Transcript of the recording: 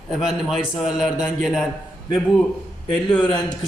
Efendim hayırseverlerden gelen ve bu 50 öğrenci,